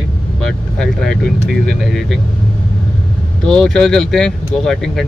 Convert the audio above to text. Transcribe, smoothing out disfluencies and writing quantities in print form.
But I try to increase in editing. तो चलो चलते हैं गो कार्टिंग करने।